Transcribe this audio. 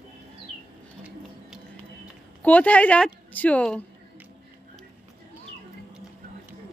কোথায় যাচ্ছ?